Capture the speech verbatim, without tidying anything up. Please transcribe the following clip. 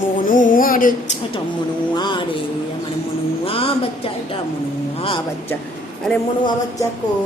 মনুয়া রে, এটা মনুয়া রে, আমার মনুয়া বাচ্চা, এটা মনুয়া বাচ্চা। আরে মনুয়া বাচ্চা কো।